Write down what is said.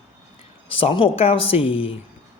2694